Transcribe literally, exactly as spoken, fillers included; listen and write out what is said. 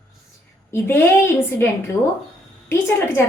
ఇదే ఇన్సిడెంట్లు టీచర్లకు.